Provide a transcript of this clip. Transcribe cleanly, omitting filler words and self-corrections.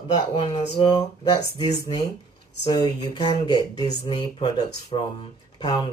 That one as well. That's Disney. So you can get Disney products from Poundland.